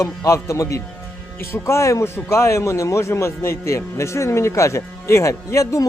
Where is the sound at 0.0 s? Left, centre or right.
Left.